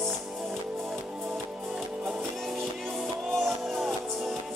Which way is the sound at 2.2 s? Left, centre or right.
Centre.